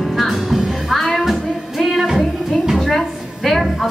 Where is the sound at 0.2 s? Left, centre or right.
Centre.